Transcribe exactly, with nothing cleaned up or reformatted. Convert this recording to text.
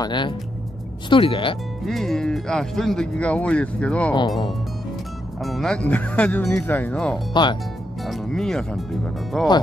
ね。一人で？いい、あ、一人の時が多いですけど、うんうん、あの、ななじゅうにさいの、はい。あの、ミーヤさんという方と、はい。